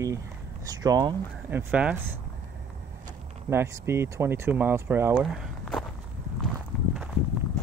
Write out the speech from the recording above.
Strong and fast. Max speed 22 miles per hour.